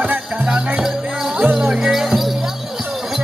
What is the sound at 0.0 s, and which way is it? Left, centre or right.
Music, right.